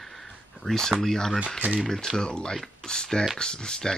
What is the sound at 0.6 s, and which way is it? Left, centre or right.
Speech, centre.